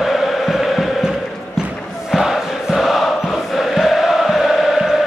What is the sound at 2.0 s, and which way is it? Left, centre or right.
Choir, centre.